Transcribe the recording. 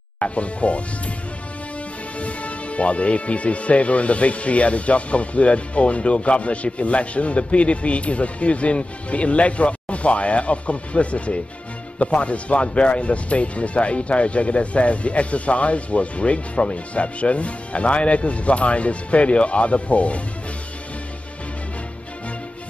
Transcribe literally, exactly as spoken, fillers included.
Back on course. While the A P C is savoring the victory at the just concluded Ondo governorship election, the P D P is accusing the electoral umpire of complicity. The party's flag bearer in the state, Mister Eyitayo Jegede, says the exercise was rigged from inception and I N E C is behind its failure at the poll.